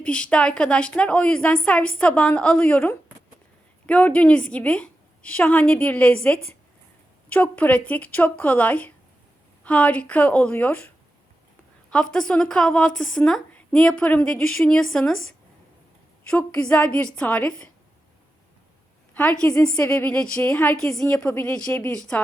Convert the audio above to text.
Pişti arkadaşlar. O yüzden servis tabağını alıyorum. Gördüğünüz gibi şahane bir lezzet. Çok pratik, çok kolay. Harika oluyor. Hafta sonu kahvaltısına ne yaparım diye düşünüyorsanız çok güzel bir tarif. Herkesin sevebileceği, herkesin yapabileceği bir tarif.